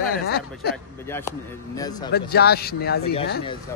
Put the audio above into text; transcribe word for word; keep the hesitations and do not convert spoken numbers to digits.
बजाश नियाजी हैं।